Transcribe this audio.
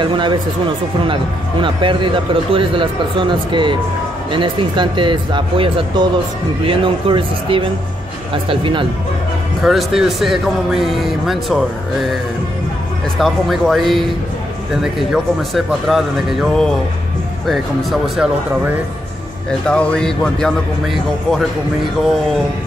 Algunas veces uno sufre una pérdida, pero tú eres de las personas que en este instante apoyas a todos, incluyendo a un Curtis Stevens, hasta el final. Curtis Stevens sí, es como mi mentor. Estaba conmigo ahí desde que yo comencé para atrás, desde que yo comencé a boxear otra vez. Estaba ahí guanteando conmigo, corre conmigo.